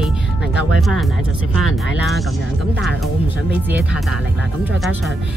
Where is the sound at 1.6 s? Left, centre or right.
Left.